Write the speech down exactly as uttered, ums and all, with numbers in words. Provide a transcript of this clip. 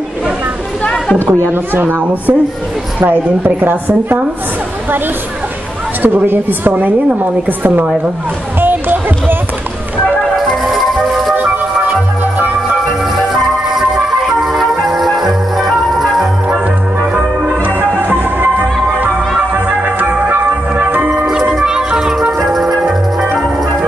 От коя националност е? Това е един прекрасен танц. Париж. Ще го видим в изпълнение на Моника Станоева. Е, беха две.